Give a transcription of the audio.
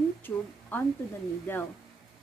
Tube onto the needle.